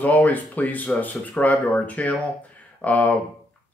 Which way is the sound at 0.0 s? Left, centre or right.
Left.